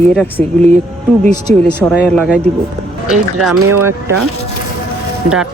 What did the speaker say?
দিয়ে রাখছি, এগুলি একটু বৃষ্টি হলে সরাইয়া লাগাই দিব। এই ড্রামেও একটা ডাট।